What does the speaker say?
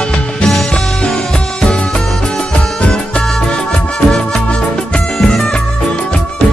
(no speech)